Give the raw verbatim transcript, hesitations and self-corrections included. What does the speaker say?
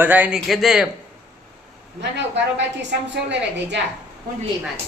બધાયની કે દે. મને બરોબરથી સમસો લેવા દે, જા કુંડલીમાં.